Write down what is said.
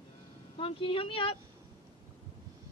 Mom, can you help me up?